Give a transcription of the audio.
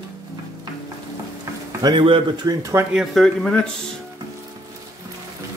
Anywhere between 20 and 30 minutes.